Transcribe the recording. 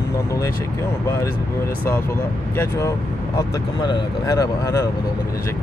Bundan dolayı çekiyor ama bariz bir böyle sağa sola. Gerçi o alt takımlarla alakalı. Her arabada olabilecek.